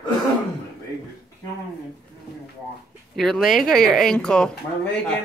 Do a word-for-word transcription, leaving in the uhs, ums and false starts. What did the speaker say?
My leg is killing me. Killing me walk. Your leg or your ankle? My leg and.